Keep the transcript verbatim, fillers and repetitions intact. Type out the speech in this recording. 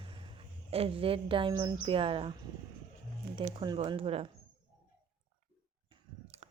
Red diamond পেয়ারা। দেখুন বন্ধুরা।